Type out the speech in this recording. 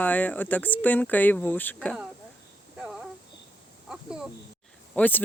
Отак спинка і вушка. Да. А хто? Ось.